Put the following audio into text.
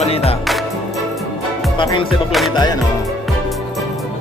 Planeta. Parking sa ibang planeta, ayan oh.